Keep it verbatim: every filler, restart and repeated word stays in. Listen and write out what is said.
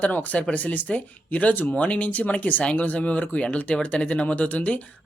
ఒకసారి పరిశీలిస్తే ఈరోజు మార్నింగ్ నుంచి మనకి సాయంకాలం సమయం వరకు ఎండల తీవ్రత అనేది నమోదవుతుంది.